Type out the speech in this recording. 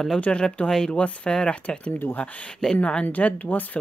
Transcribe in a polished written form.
لو جربتوا هاي الوصفة راح تعتمدوها، لأنه عن جد وصفة.